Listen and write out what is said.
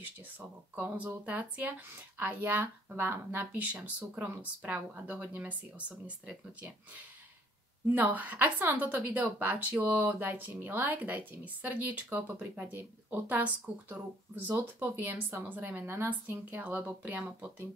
Napíšte slovo konzultácia a ja vám napíšem súkromnú správu a dohodneme si osobne stretnutie. No, ak sa vám toto video páčilo, dajte mi like, dajte mi srdiečko, poprípade otázku, ktorú zodpoviem samozrejme na nástenke alebo priamo pod týmto.